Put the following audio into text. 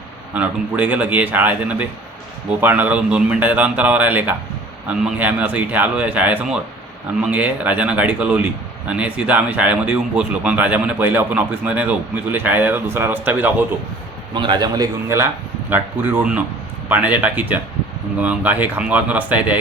आणि अटून पुढे गेलं की हे शाळा येते ना बे, गोपाळनगरातून 2 मिनटाच्या अंतरावर आले का. आणि मग हे आम्ही असं इथे आलो या शाळेसमोर. आणि मग हे राजानं गाडी कलवली आणि हे सीधा आम्ही शाळेमध्ये येऊन पोचलो. पण राजा म्हणे, पहिले आपण ऑफिसमध्ये नाही जाऊ, मी तुला शाळेत जायचा दुसरा रस्ता बी दाखवतो. मग राजा मला घेऊन गेला घाटपुरी रोडनं पाण्याच्या टाकीच्या. मग हे खामगावातून रस्ता येते.